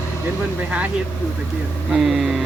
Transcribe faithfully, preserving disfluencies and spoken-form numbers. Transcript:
เห็นเพิ่นไปหาเห็ดอยู่ตะเกียบ อืม